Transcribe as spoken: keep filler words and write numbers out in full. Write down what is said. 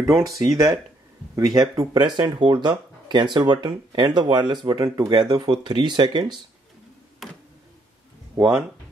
You don't see that, we have to press and hold the cancel button and the wireless button together for three seconds. One,